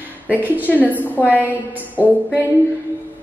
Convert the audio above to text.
The kitchen is quite open.